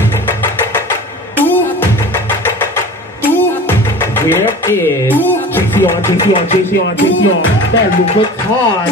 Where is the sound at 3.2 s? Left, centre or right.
Centre.